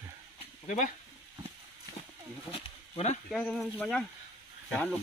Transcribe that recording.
Oke, Bah. Mana? Oke, teman-teman semuanya. Jangan lupa.